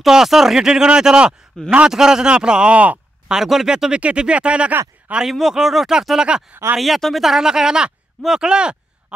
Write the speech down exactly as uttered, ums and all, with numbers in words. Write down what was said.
तो असं रिटर्न का नाही त्याला नाद करायचं ना आपला. हा. अरे गोलब्या, तुम्ही किती बेतायला का? अरे ही मोकळं डोस टाकतो का? अरे या तुम्ही धरायला का याला मोकळं?